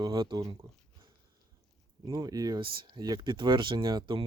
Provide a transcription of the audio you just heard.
Гатунку. Ну і ось як підтвердження тому.